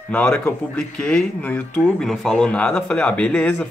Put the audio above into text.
Na hora que eu publiquei no YouTube, não falou nada, falei, ah, beleza.